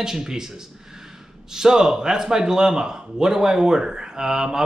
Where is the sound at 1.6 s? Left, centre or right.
Right.